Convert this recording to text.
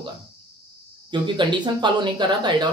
होगा, क्योंकि condition follow नहीं कर रहा था।